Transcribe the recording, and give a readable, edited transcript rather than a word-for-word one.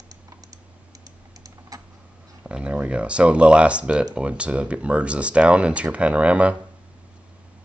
And there we go. So the last bit would to merge this down into your panorama.